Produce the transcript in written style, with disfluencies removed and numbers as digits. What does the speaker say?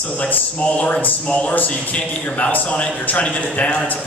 So like smaller and smaller, so you can't get your mouse on it. You're trying to get it down. It's a